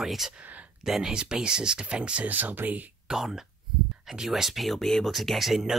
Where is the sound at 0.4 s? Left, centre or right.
Right.